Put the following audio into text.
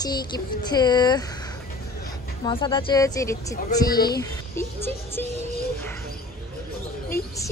Gift. 뭐 사다 줘야지, 리치치. 리치치. 리치.